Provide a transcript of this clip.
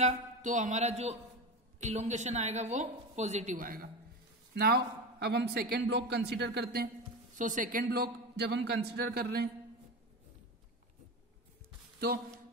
तो हमारा जो इलोंगेशन आएगा वो पॉजिटिव आएगा। नाउ अब हम second block consider करते हैं। So second block जब हम कंसीडर कर रहे हैं तो